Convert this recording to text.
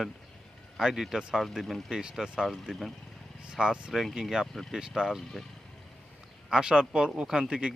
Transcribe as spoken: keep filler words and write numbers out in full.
আইডিটা সার্চ দিবেন, পেজটা সার্চ দিবেন, সার্চ র্যাঙ্কিংয়ে আপনার পেজটা আসবে। আসার পর ওখান থেকে।